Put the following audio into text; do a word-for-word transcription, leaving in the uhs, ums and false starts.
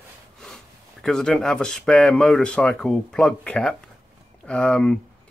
Because I didn't have a spare motorcycle plug cap, um,